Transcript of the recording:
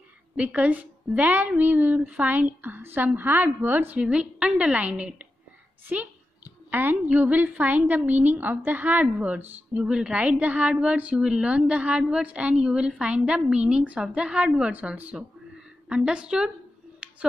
Because where we will find some hard words, we will underline it. See? And you will find the meaning of the hard words. You will write the hard words, you will learn the hard words, and you will find the meanings of the hard words also. Understood? So